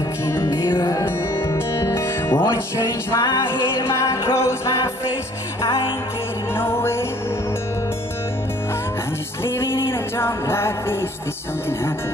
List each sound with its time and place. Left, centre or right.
0.3 s music: left
0.7 s music: left
0.9 s music: left
6.5 s music: left
9.4 s music: left